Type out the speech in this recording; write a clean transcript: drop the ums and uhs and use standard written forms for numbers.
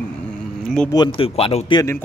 Mua buôn từ quả đầu tiên đến.